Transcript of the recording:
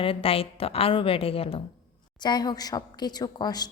দায়িত্ব আরও বেড়ে গেল। যাই হোক, সব কিছু কষ্ট।